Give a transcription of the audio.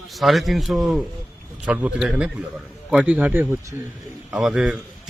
350 ছটব্রতীরা এখানে পূজা করেন। কয়টি ঘাটে হচ্ছে? আমাদের।